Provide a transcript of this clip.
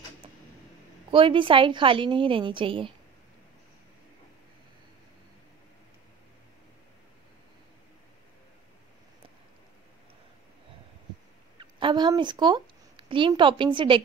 कोई भी साइड खाली नहीं रहनी चाहिए। अब हम इसको क्रीम टॉपिंग से।